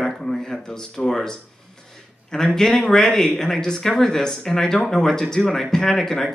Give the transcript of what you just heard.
Back when we had those doors. And I'm getting ready, and I discover this, and I don't know what to do, and I panic, and I